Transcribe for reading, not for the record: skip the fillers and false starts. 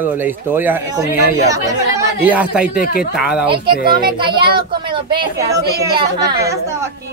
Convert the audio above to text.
La historia con ella, pues. Y hasta etiquetada El que come callado come dos veces, así que ajá.